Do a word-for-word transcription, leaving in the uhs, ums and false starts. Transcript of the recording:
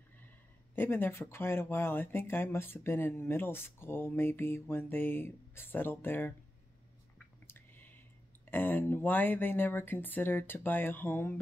They've been there for quite a while. I think I must have been in middle school maybe when they settled there. And why they never considered to buy a home.